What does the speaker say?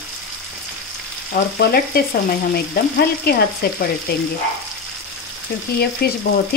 और पलटते समय हम एकदम हल्के हाथ से पलटेंगे, क्योंकि ये फिश बहुत ही।